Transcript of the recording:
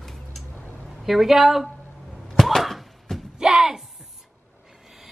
Here we go. Yes!